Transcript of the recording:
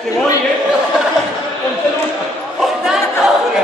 Que voy, ¿eh? Ponte.